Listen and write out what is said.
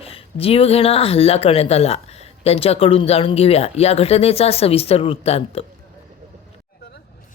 जीवघेणा हल्ला करण्यात आला. त्यांच्याकडून जाणून घेऊया या घटनेचा सविस्तर वृत्तांत.